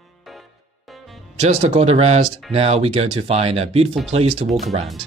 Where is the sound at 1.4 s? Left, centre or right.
Right.